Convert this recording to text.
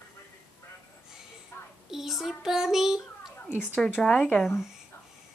Easter Bunny. Easter dragon.